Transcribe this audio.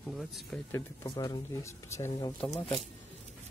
25 тобі повернуть, є спеціальні автомати.